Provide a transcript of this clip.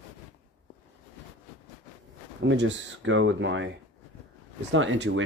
Let me just go with my, it's not intuition.